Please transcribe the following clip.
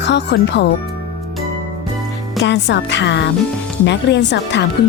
ข้อค้นพบ การสอบถาม นักเรียนสอบถามคุณ